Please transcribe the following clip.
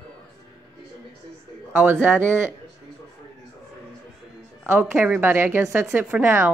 Oh, is that it? Okay, everybody, I guess that's it for now.